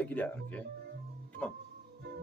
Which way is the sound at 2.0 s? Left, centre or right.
Right.